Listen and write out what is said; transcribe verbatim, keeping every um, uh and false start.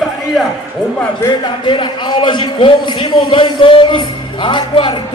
Uma verdadeira aula de como se montar em touros, aguardando.